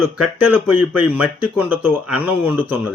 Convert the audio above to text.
కట్టెల పొయ్యిపై మట్టి కుండతో అన్నం వండుతున్నది.